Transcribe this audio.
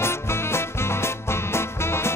(no speech)